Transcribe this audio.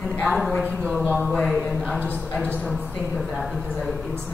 An attaboy can go a long way, and I just don't think of that because it's